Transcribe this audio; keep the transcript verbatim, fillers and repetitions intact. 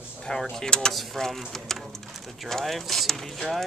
Power cables from the drive, C D drive.